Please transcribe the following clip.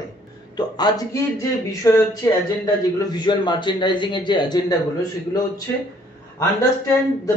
তো আজকের যে বিষয় হচ্ছে এজেন্ডা, যেগুলো ভিজুয়াল মার্চেন্ডাইজিং এর যে এজেন্ডাগুলো, সেগুলো হচ্ছে আন্ডারস্ট্যান্ড the